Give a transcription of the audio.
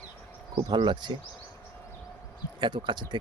খুব ভালো লাগছে এত কাছে থেকে।